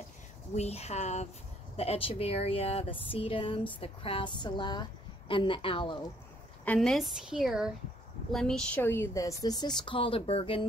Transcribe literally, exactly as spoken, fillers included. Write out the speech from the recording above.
We have the Echeveria, the sedums, the Crassula, and the aloe. And this here, let me show you this. This is called a Bergen.